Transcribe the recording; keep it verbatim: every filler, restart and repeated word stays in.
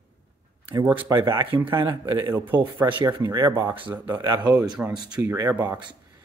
It works by vacuum, kind of, but it'll pull fresh air from your air box. That hose runs to your air box.